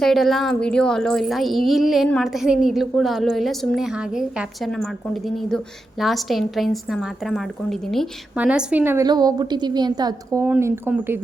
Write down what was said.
ಸೈಡೆಲ್ಲ video hello ಇಲ್ಲ. ಇಲ್ಲಿ ಏನು ಮಾಡ್ತಾಯಿದ್ದೀನಿ, ಇಲ್ಲೂ ಕೂಡ ಅಲೋ ಇಲ್ಲ. ಸುಮ್ಮನೆ ಹಾಗೆ ಕ್ಯಾಪ್ಚರ್ನ ಮಾಡ್ಕೊಂಡಿದ್ದೀನಿ. ಇದು ಲಾಸ್ಟ್ ಎಂಟ್ರೆನ್ಸ್ನ ಮಾತ್ರ ಮಾಡ್ಕೊಂಡಿದ್ದೀನಿ. ಮನಸ್ವಿ ನಾವೆಲ್ಲೋ ಹೋಗ್ಬಿಟ್ಟಿದ್ದೀವಿ ಅಂತ ಹತ್ಕೊಂಡು ನಿಂತ್ಕೊಂಡ್ಬಿಟ್ಟಿದ್ಲು.